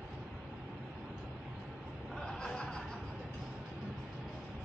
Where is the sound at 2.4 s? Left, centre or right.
Centre.